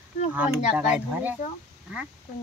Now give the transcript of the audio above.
আলুর জায়গায় ধরে। হ্যাঁ।